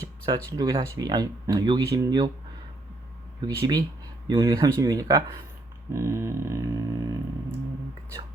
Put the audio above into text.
14, 7, 6, 42, 아니 6, 26, 6, 22, 6, 6, 36이니까 그쵸.